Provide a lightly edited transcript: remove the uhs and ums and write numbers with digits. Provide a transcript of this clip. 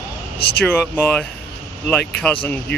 Stuart, my late cousin,